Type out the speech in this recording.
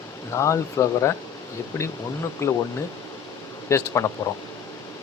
4 ஃப்ளவரை எப்படி ஒன்றுக்குள்ளே ஒன்று பேஸ்ட் பண்ண போகிறோம்.